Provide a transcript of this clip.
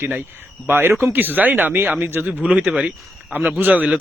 নাই বা এরকম কিছু, জানি না। আমি যদি ভুল হইতে পারি, আমরা বুঝা দিলে।